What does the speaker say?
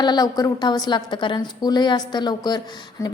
लवकर उठावंच लागतं, कारण स्कूलही असतं लवकर आणि.